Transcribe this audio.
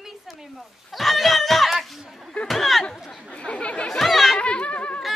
Me some emotion.